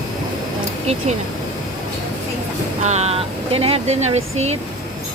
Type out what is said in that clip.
Kitchen. Can I have the receipt?